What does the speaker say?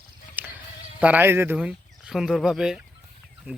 তারা এই যে দেখুন সুন্দরভাবে।